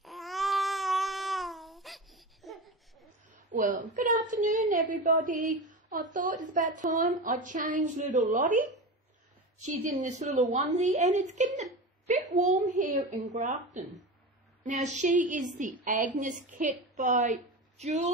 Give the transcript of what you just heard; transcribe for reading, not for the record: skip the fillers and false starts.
Well, good afternoon, everybody. I thought it's about time I changed little Lottie. She's in this little onesie and it's getting a bit warm here in Grafton. Now, she is the Agnes kit by Julie.